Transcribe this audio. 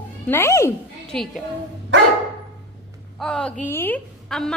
नहीं, ठीक है। ऑगी अम्मा।